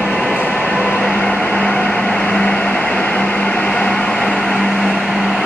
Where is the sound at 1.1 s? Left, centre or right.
Left.